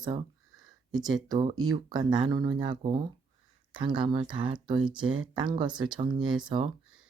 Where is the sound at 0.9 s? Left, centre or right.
Centre.